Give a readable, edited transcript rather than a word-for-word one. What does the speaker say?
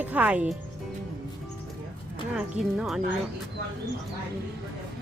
ไข่ น่ากินเนาะอันนี้เนาะ